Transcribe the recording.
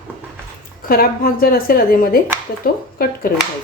खराब भाग जर असेल अधेमध्ये तर तो कट करून घ्यायचा.